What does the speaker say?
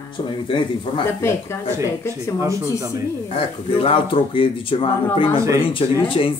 Insomma, vi tenete informati. La PECA, ecco. La PECA, sì, siamo amicissimi. Ecco, che l'altro che dicevamo prima, in provincia di Vicenza.